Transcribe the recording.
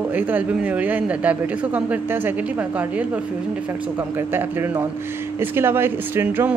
एक तो एल्बुमिनुरिया इन डायबिटिक्स को कम करता है, secondly myocardial perfusion defects को कम करता है एप्लेरेनॉन। इसके अलावा एक सिंड्रोम।